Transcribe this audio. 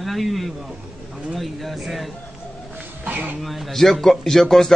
Je constate.